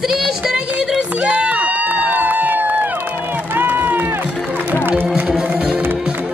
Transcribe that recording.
Встреч, дорогие друзья!